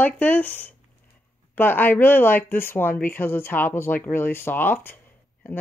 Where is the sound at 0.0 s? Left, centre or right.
Left.